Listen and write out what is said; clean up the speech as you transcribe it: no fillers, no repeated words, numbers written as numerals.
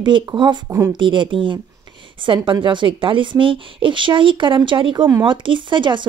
बेखौफ घूमती रहती हैं। सन 1541 में एक शाही कर्मचारी को मौत की सजा।